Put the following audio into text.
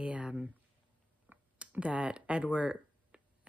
That Edward